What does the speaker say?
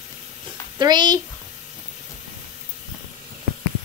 3.